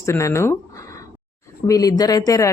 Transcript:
వీళ్ళిద్దరైతే.